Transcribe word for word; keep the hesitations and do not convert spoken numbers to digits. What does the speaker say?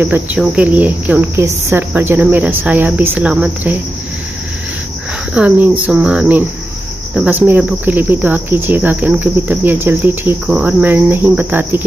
बच्चों के लिए कि उनके सर पर जो मेरा साया भी सलामत रहे। आमीन सुम्मा आमीन। तो बस मेरे अब्बू के लिए भी दुआ कीजिएगा कि उनकी भी तबीयत जल्दी ठीक हो। और मैं नहीं बताती कि।